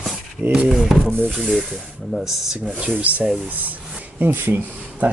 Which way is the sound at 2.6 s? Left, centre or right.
Right.